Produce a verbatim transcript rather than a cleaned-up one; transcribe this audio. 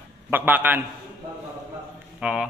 Bakbakan. Oo.